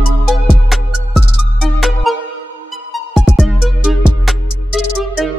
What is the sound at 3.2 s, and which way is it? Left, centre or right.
Music, centre.